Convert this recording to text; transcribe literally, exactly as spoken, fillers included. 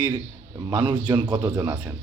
মানুষজন কতজন আছেন?